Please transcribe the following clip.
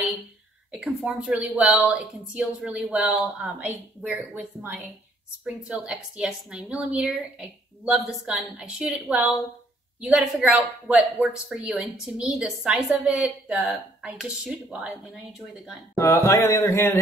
It conforms really well. It conceals really well. I wear it with my Springfield XDS 9mm. I love this gun. I shoot it well. You got to figure out what works for you. And to me, the size of it, I just shoot it well and I enjoy the gun. I, on the other hand,